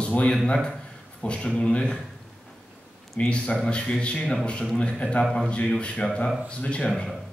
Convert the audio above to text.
Zło jednak w poszczególnych miejscach na świecie i na poszczególnych etapach dziejów świata zwycięża.